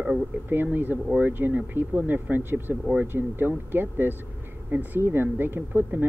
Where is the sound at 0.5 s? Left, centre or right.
Right.